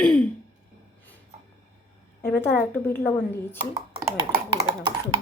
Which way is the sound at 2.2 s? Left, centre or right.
Centre.